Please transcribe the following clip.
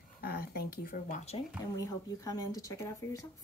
Thank you for watching, and we hope you come in to check it out for yourself.